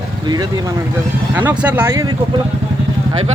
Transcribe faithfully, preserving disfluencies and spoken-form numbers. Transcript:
Video తీయమన్నాడు కదా అన్న, ఒకసారి లాగేవి కుప్పలు అయిపోయి.